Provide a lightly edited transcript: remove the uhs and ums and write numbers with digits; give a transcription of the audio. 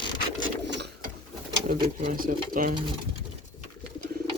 Dökmesi yaptım.